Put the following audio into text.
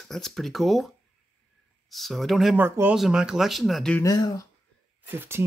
That's pretty cool. So I don't have Mark Wells in my collection. I do now. 15.